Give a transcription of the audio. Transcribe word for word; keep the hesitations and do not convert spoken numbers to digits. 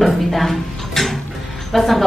Mitään. Vessan.